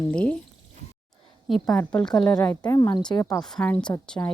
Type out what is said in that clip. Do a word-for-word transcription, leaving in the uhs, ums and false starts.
ఈ purple colour అయితే మంచిగా పఫ్ హ్యాండ్స్ వచ్చాయి.